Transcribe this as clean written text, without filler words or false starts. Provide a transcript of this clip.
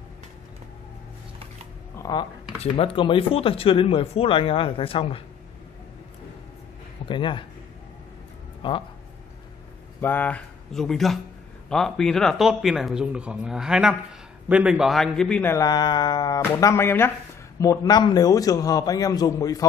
Đó, chỉ mất có mấy phút thôi, chưa đến 10 phút là anh em có thể thay xong rồi. Ok nhá. Đó. Và dùng bình thường. Đó, pin rất là tốt, pin này phải dùng được khoảng 2 năm. Bên mình bảo hành cái pin này là 1 năm anh em nhé. 1 năm nếu trường hợp anh em dùng bị phồng.